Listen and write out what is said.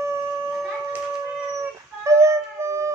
Ayan na.